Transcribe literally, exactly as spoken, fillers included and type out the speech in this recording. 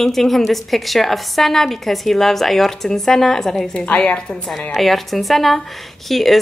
Painting him this picture of Senna because he loves Ayrton Senna. Is that how you say his name? Ayrton Senna, yeah. Ayrton Senna. He is